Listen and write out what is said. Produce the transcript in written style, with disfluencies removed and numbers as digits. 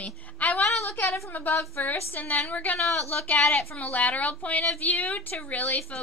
I want to look at it from above first, and then we're going to look at it from a lateral point of view to really focus.